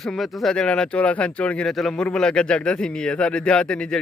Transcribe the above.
میں تساں جیڑھا نا چولا کھن چݨ گھنو، چلو مرملا گجک دا تھیندی ہے، ساݙے دیہات نہیں جیڑھی۔